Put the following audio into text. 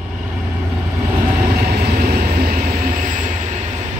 (no speech)